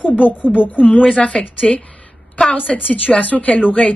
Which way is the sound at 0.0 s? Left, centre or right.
Left.